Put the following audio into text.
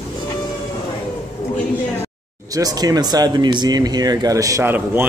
Just came inside the museum here, got a shot of one.